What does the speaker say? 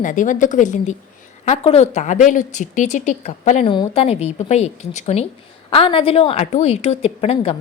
నది వద్దకు వెళ్ళింది. అక్కడో తాబేలు చిట్టి చిట్టి కప్పలను తన వీపుపై ఎక్కించుకుని ఆ నదిలో అటూ ఇటూ తిప్పడం.